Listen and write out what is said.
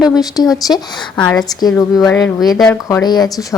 বৃষ্টি হচ্ছে। আর আজকে রবিবারের ওয়েদার, ঘরেই আছি।